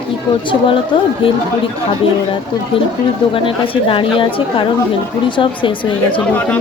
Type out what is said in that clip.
কি করছে বলো তো, ভেলপুরি খাবে ওরা। তো ভেলপুরির দোকানের কাছে দাঁড়িয়ে আছে, কারণ ভেলপুরি সব শেষ হয়ে গেছে, নতুন।